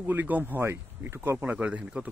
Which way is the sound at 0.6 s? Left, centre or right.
Right.